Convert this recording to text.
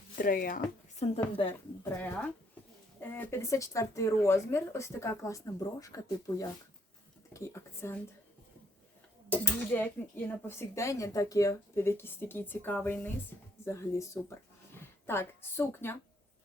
Дреа, Сантандер Дреа. 54 розмір. Ось така класна брошка, типу як такий акцент. Підійде як і на повсякдення, так і під якийсь такий цікавий низ. Взагалі супер. Так, сукня.